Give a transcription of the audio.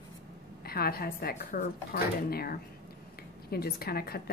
How it has that curved part in there. You can just kind of cut that.